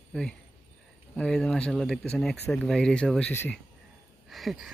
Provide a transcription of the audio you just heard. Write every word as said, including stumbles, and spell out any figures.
ওই ওই যে মাশাআল্লাহ দেখতেছেন এক সাক বাইরে এসে অবশেষে।